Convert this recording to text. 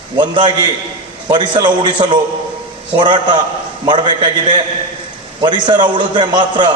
ಒಂದಾಗಿ ಪರಿಸರ ಉಳಿಸಲು ಹೋರಾಟ ಮಾಡಬೇಕಾಗಿದೆ. ಪರಿಸರ ಉಳಿದ್ರೆ ಮಾತ್ರ.